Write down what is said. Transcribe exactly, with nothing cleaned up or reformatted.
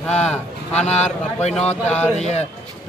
হ্যাঁ, আনার, কৈনত আর ইয়ে।